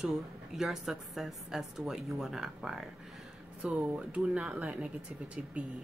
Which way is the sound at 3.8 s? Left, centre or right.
Centre.